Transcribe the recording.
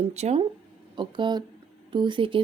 కొంచెం ఒక 2 సెకండ్స్.